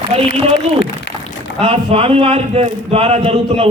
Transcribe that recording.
మరి ఈరోజు ఆ స్వామివారి ద్వారా జరుగుతున్న.